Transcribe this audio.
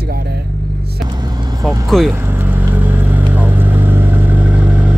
があれ。かっこいい。